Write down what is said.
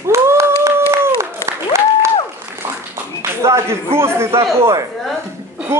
Кстати, вкусный такой.